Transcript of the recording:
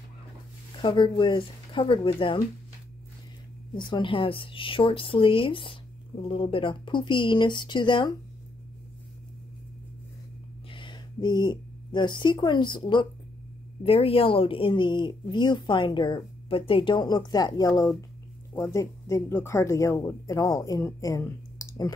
Covered with them. This one has short sleeves, a little bit of poofiness to them. The sequins look very yellowed in the viewfinder, but they don't look that yellowed. Well, they look hardly yellowed at all in